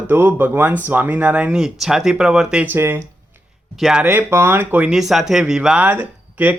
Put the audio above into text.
બધું ભગવાન સ્વામિનારાયણની ઈચ્છાથી પ્રવર્તે છે. ક્યારે પણ કોઈની સાથે વિવાદ કે